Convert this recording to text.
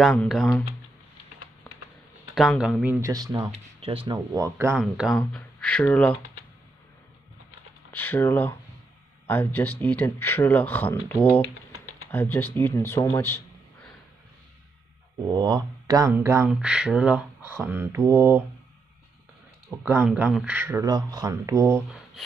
刚刚，刚刚 mean just now, just now. 我刚刚吃了，吃了。I've just eaten 吃了很多。I've just eaten so much. 我刚刚吃了很多。我刚刚吃了很多。